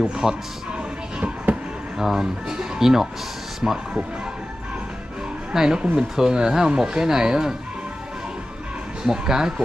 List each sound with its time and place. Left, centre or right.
0.0 s speech: centre
2.0 s speech: centre
5.5 s speech: centre
9.0 s speech: centre